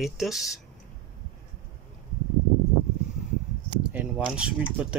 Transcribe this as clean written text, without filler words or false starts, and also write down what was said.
Lettuce and one sweet potato.